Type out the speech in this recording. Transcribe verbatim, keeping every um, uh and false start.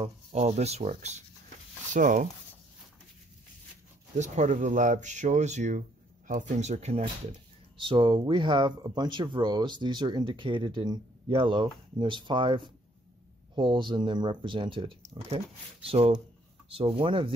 All this works. So this part of the lab shows you how things are connected. So we have a bunch of rows. These are indicated in yellow, and there's five holes in them represented. Okay, so so one of